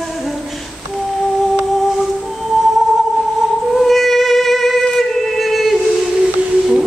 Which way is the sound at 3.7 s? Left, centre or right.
Centre.